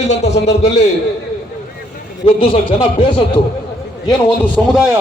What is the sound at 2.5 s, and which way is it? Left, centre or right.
Speech, left.